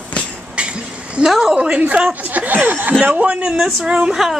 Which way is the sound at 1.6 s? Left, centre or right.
Right.